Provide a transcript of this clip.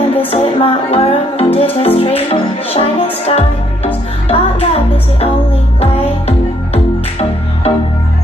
Visit my world, it is three shining stars. Our love is the only way.